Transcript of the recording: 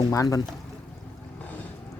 งมันเพิ่น